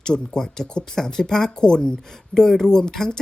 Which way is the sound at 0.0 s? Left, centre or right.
Left.